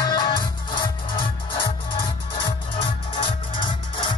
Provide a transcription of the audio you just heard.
(no speech)